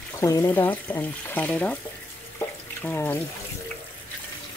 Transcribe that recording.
Clean it up and cut it up. And